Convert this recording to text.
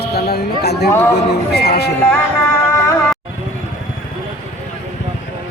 কাল থেকে নিয়মিত ছাড়া শুরু।